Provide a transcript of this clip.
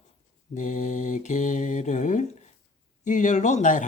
4개를 일렬로 나열합니다.